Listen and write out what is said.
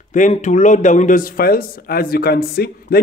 Then to load the Windows files, as you can see. Then